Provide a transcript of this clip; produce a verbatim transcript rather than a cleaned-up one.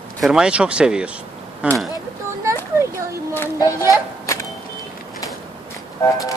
Kırmayı çok seviyorsun. Hı. Evet, ondan kırıyorum onları.